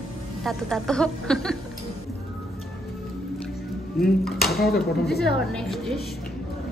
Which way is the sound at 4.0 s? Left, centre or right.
Centre.